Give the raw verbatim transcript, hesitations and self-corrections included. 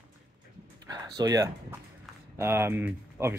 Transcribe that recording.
So yeah, um, obviously.